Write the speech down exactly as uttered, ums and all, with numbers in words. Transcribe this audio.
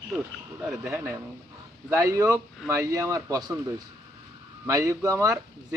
দূর ওটারে দেখে নাই। যাই হোক, মাইয়ে আমার পছন্দ হয়েছে, মাইয়ে আমার।